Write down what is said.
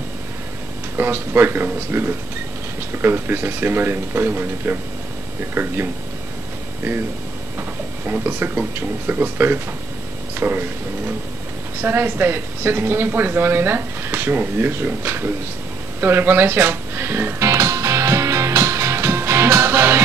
Главное, что байкеры нас любят, что когда песню «Семь морей» мы поем, они прям как гимн. И мотоцикл, что, мотоцикл стоит в сарае, нормально. В сарае стоит, все-таки не пользованный, да? Почему? Есть же он периодически. Тоже по ночам.